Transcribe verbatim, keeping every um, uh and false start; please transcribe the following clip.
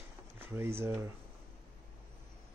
Razor.